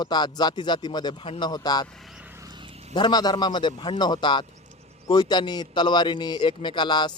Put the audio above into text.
होतात, जाती जातीमध्ये भांडणं होतात, धर्माधर्मामध्ये भांडणं होतात, कोयत्यानी तलवारीनी एकमेकाला.